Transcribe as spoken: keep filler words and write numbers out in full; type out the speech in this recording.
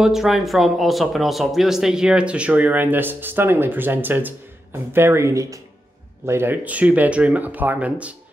It's Ryan from Allsopp and Allsopp Real Estate here to show you around this stunningly presented and very unique laid out two bedroom apartment.